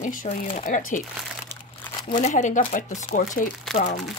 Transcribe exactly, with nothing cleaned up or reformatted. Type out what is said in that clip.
Let me show you. I got tape. Went ahead and got like the score tape from